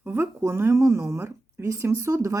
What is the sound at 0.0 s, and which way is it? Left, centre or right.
Speech, right.